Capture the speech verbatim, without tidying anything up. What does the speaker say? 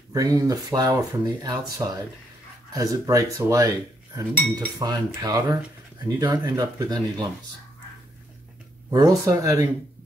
Bringing the flour from the outside as it breaks away and into fine powder, and you don't end up with any lumps. We're also adding